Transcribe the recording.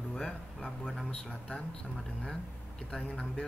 2 Labuan Amu Selatan sama dengan kita ingin ambil.